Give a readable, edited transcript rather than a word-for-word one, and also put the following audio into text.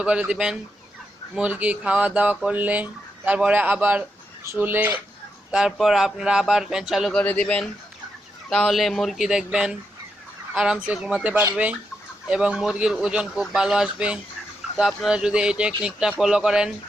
করে দিবেন। মুরগি খাওয়া দাওয়া করলে তারপরে আবার শুলে তারপর আপনারা আবার ফ্যান চালু করে দিবেন, তাহলে মুরগি দেখবেন আরামসে ঘুমাতে পারবে এবং মুরগির ওজন খুব ভালো আসবে। তো আপনারা যদি এই টেকনিকটা ফলো করেন।